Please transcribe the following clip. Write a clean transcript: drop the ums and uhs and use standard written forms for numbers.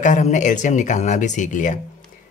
प्रकार हमने एलसीएम निकालना भी सीख लिया।